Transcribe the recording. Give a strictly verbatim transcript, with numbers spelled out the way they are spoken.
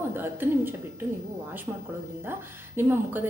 ಒಂದು ಹತ್ತು ನಿಮಿಷ ಬಿಟ್ಟು ನೀವು ವಾಶ್ ಮಾಡ್ಕೊಳ್ಳೋದ್ರಿಂದ ನಿಮ್ಮ ಮುಖದ.